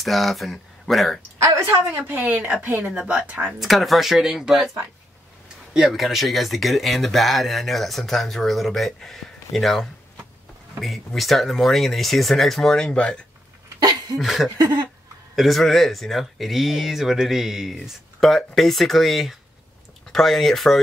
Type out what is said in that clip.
Stuff and whatever. I was having a pain in the butt time. It's kind of frustrating, but it's fine. Yeah, we kind of show you guys the good and the bad, and I know that sometimes we're a little bit, you know, we start in the morning and then you see us the next morning, but it is what it is, you know? It is what it is. But basically, probably gonna get frozen.